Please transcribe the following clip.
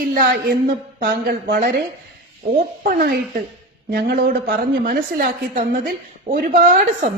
ഇല്ല എന്ന് താങ്കൾ വളരെ ഓപ്പണായിട്ട് ഞങ്ങളോട് പറഞ്ഞ് മനസ്സിലാക്കി തന്നതിൽ ഒരുപാട്.